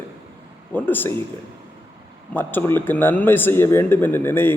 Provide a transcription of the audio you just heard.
ஒன்று செய்யுங்கள், மற்றவர்களுக்கு நன்மை செய்ய வேண்டும் என்று நினையுங்கள்.